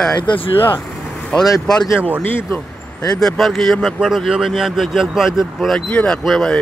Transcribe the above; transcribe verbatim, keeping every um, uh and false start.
Esta ciudad. Ahora hay parques bonitos. En este parque yo me acuerdo que yo venía antes aquí al parque, por aquí era cueva de